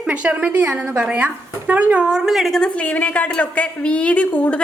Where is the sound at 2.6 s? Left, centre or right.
Left.